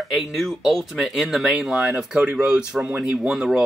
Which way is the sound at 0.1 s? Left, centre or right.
Centre.